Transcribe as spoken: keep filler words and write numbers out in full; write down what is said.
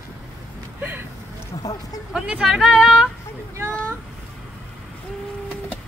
언니 잘 가요. 안녕.